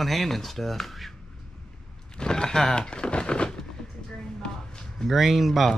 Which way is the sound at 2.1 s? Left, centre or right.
Left.